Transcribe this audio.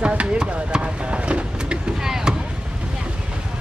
Xíu cho người ta.